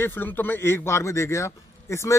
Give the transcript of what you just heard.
ये फिल्म तो मैं एक बार में देख गया। इसमें।